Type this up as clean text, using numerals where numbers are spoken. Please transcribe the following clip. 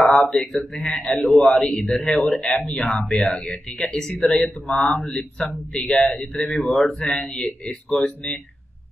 आप देख सकते हैं LORE इधर है और M यहाँ पे आ गया, ठीक है। इसी तरह ये तमाम लिप्सम, ठीक है, जितने भी वर्ड्स हैं ये इसको इसने।